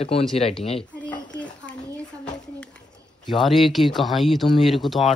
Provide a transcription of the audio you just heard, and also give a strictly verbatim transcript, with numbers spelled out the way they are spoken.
कौन सी राइटिंग है? अरे एक एक खानी है, सब में से नहीं खाती। यार एक एक कहाँ, ये तो मेरे को तो आठ।